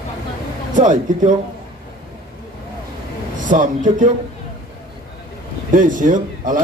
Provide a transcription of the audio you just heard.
再鞠躬，三鞠躬，礼成啊来。